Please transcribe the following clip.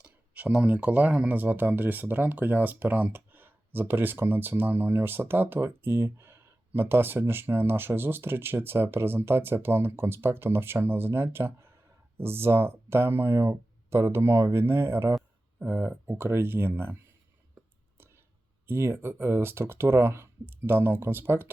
Шановні колеги, мене звати Андрій Сидоренко, я аспірант Запорізького національного університету, і мета сьогоднішньої нашої зустрічі – це презентація плану конспекту навчального заняття за темою «Передумови війни РФ України». І структура даного конспекту.